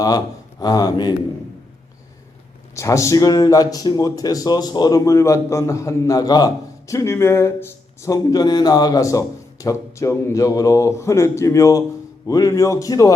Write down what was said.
아멘. 자식을 낳지 못해서 서름을 받던 한나가 주님의 성전에 나아가서 격정적으로 흐느끼며 울며 기도하고.